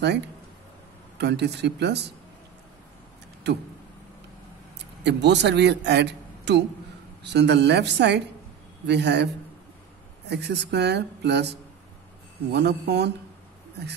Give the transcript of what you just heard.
Side 23 plus 2. If both sides we will add 2, so in the left side we have x square plus 1 upon x.